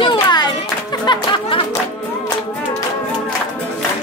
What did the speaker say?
Waay.